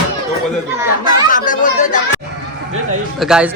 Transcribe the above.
तो बोलत. गाईज.